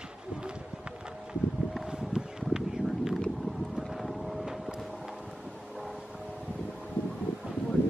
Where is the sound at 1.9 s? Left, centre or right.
Centre.